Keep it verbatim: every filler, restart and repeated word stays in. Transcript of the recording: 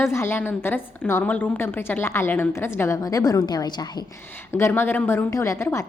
झाल्यानंतरच, normal room टेम्परेचरला आल्यानंतरच डब्यामध्ये भरून ठेवायचे आहे. गरमागरम भरून ठेवल्या तर.